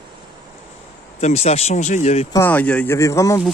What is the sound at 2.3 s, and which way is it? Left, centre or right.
Speech, centre.